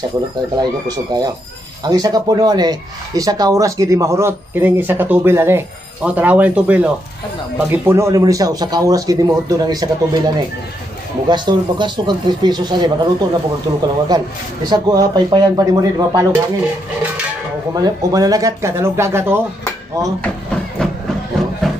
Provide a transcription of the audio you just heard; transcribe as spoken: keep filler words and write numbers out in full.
Sa kulot kalay no, kusog kayo. Ang isa ka puno ani, isa ka oras gid mahurot kining isa ka tubil ani. Oh, tanawa yung tubil oh. Pag ipuno nimo ni siya, usa ka oras gid mahurot ang isa ka tubil ani. Mugasto, mugasto kag tres pesos ani, makaluto na po kag tulo ka lawagan. Isa ko uh, paypayan pa nimo ni mapalog hangin. Oh, kung, man, kung mananagat ka, dalog dagat oh. Oh.